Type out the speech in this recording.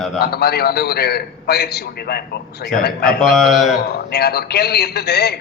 அந்த மாதிரி வந்து ஒரு பயிற்சி ஒண்டி தான் இப்போ. So, எனக்கு நீங்க அது ஒரு கேள்வி இருந்தது.